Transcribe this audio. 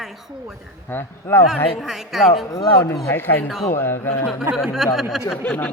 ก่คู่อาจารย์ ฮะเหล้าไห เหล้าหนึ่งไหไก่ เหล้า หนึ่งคู่ เหล้าหนึ่งไหไก่หนึ่งคู่เออก็นี่ก็หนึ่งดอกนะ